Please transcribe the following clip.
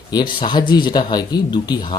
এর সাহায্যেই যেটা হয় কি, দুটি হাড়।